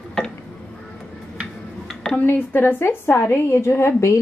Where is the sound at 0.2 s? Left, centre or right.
Centre.